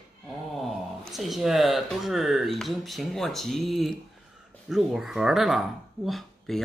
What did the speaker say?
哦，这些都是已经评过级、入过盒的了。哇，北。